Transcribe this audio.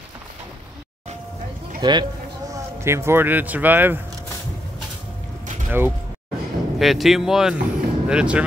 Okay. Team 4, did it survive? Nope. Okay, team 1, did it survive?